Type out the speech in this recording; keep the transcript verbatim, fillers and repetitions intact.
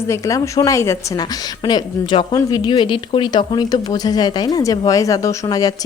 দেখলাম শোনাই যাচ্ছে না। মানে যখন ভিডিও এডিট করি তখনই তো বোঝা যায়, তাই না, যে ভয়েস আদৌ শোনা যাচ্ছে।